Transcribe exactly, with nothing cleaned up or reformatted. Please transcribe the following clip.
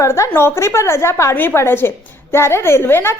પડતા નોકરી પર રજા પાડવી પડે છે, ત્યારે રેલવેના.